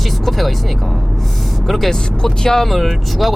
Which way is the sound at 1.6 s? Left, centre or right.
Centre.